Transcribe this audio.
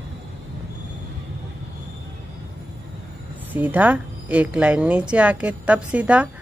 सीधा, एक लाइन नीचे आके तब सीधा।